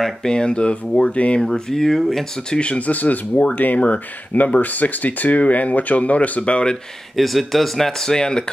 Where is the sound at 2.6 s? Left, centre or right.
Left.